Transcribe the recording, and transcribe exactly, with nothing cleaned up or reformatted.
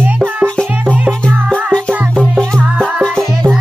(no speech)